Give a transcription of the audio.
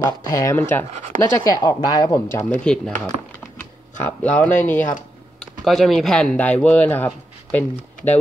บล็อกแท้มันจะน่าจะแกะออกได้ครับผมจำไม่ผิดนะครับ ครับแล้วในนี้ครับ ก็จะมีแผ่น driver นะครับ เป็น